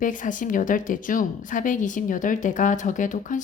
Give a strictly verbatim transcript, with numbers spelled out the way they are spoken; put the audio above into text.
육백사십팔 대 중 사백이십팔 대가 저궤도.